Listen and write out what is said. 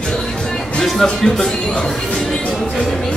Здесь нас пьют только немного.